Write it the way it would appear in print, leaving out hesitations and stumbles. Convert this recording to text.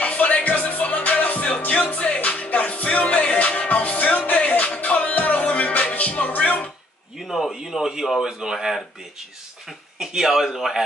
Fuck that girl, and fuck my girl, I feel guilty. Gotta feel me, I don't feel that. I call a lot of women, baby, you my real. You know he always gonna have the bitches. He always gonna have.